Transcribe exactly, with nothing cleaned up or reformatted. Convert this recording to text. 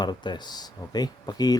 Martes. Okay? Paki